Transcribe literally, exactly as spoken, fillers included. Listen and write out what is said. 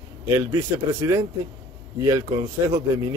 El vicepresidente y el Consejo de Ministros.